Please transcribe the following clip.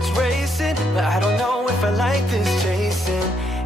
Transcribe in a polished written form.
Racing, but I don't know if I like this chasing.